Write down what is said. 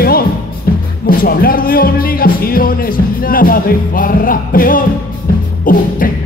Mucho hablar de obligaciones, nada de farras peor. Usted.